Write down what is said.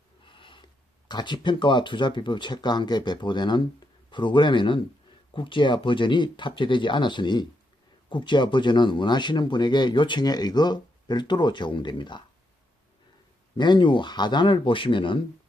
가치평가와 투자비법 책과 함께 배포되는 프로그램에는 국제화 버전이 탑재되지 않았으니 국제화 버전은 원하시는 분에게 요청에 의거 별도로 제공됩니다. 메뉴 하단을 보시면은